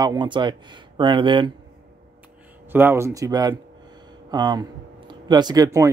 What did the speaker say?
Once I ran it in. So that wasn't too bad. That's a good point.